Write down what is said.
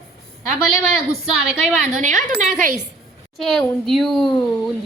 હા, ભલે ભલે ગુસ્સો આવે, કઈ વાંધો નહીં. હા, તું ના ખાઈશ. છે ઊંધિયું.